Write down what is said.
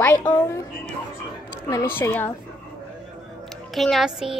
White on. Let me show y'all. Can y'all see?